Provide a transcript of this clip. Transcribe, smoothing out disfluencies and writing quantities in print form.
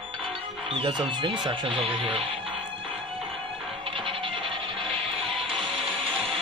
We got some string sections over here.